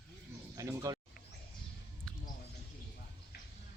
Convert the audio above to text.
อันนี้มันก็